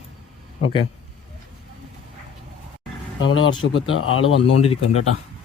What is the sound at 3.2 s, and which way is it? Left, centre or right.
Speech, left.